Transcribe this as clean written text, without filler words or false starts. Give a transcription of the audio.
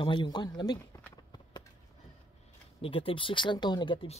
Yung kan, lamig. Negative 6 lang to, negative.